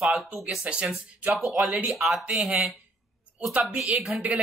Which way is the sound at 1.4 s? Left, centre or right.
Centre.